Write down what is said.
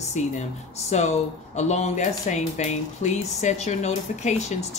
See them. So along that same vein, please set your notifications.